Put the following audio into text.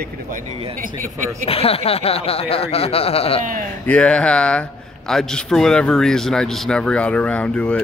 If I knew you hadn't seen the first one. How dare you? Yeah, I just, for whatever reason, I just never got around to it.